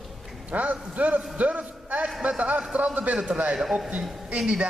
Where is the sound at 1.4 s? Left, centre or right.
Right.